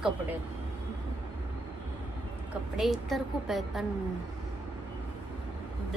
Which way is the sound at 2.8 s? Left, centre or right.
Centre.